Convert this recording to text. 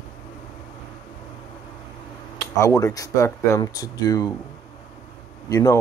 I would expect them to do, you know,